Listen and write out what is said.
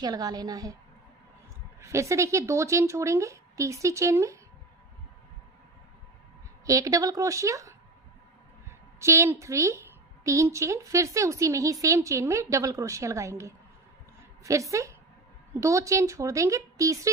लगा लेना है। फिर से देखिए 2 चेन छोड़ेंगे, तीसरी चेन में एक double crochet, chain 3, 3 chain, फिर से उसी में ही सेम चेन में डबल क्रोशिया लगाएंगे। फिर से 2 चेन छोड़ देंगे, तीसरी।